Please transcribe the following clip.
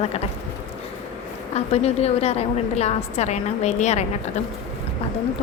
നിൽക്കട്ടെ. അപ്പം ഇനി ഒരു അറയും കൂടെ ഉണ്ട്, ലാസ്റ്റ് അറയാണ്, വലിയ അറയാണ് കേട്ടോ അതും. അപ്പോൾ അതൊന്ന്.